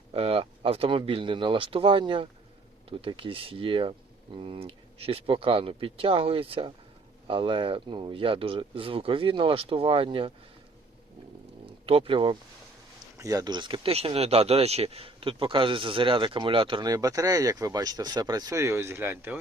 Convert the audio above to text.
Автомобільне налаштування. Тут якісь є, щось по кану підтягується, але, ну, я дуже звукові налаштування, топливо. Я дуже скептичний. Да, до речі, тут показується заряд акумуляторної батареї, як ви бачите, все працює. Ось гляньте.